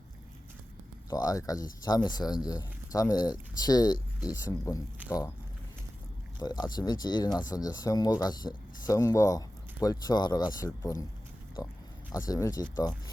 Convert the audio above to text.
또 아직까지 잠에서 이제 잠에 취해 있은 분, 또 아침 일찍 일어나서 이제 성모 벌초하러 가실 분, 또 아침 일찍 또.